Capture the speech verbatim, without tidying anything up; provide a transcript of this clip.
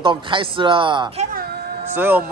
动开始了，开所以我们。